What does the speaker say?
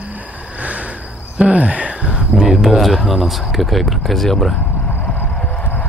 Эх, беда. Ползет на нас, какая крокозябра.